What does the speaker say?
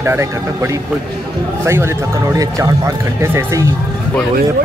Direct घर पे बड़ी कोई सही वाली थकन हो रही है, 4-5 घंटे से ऐसे ही हुए।